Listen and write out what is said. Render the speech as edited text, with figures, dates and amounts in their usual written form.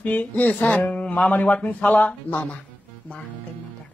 Sir. Nwng mama ni word meaning sala. Mama. Ma hwnkhe mother.